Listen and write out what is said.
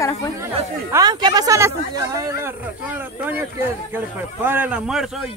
Ah, ¿qué pasó? La razón a la Toña que le prepara el almuerzo.